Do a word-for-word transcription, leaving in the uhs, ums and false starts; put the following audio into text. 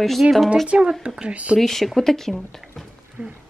Там, Ей вот может, этим вот покрасить? Прыщик. Вот таким вот.